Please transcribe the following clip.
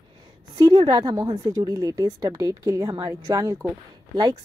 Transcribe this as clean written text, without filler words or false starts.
serial Radha Mohan से जुड़ी latest update के लिए हमारे चैनल को लाइक,